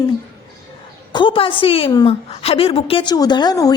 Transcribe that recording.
खूप अशी हबीर बुक्याची उधळण होईल.